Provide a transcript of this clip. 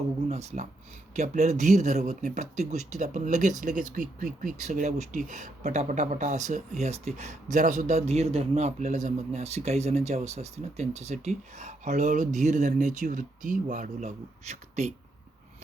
अवगुण असला की आपल्याला धीर धरवत नाही. प्रत्येक गोष्टीत आपण लगेच लगेच, quick quick quick, सगळ्या गोष्टी पटापटापटा असं हे असते. जरासुद्धा धीर धरणं आपल्याला जमत नाही, अशी काही जणांची अवस्था असते ना, त्यांच्यासाठी हळूहळू धीर धरण्याची वृत्ती वाढू लागू शकते.